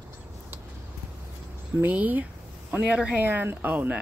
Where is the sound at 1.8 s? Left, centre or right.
Right.